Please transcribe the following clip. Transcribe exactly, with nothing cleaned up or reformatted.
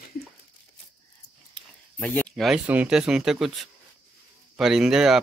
भैया। गाइस सूंघते सूंघते कुछ परिंदे।